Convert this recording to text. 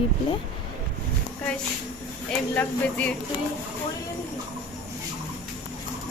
পেলাই। গাইছ, এইবিলাক বেজি। পৰিলে নেকি?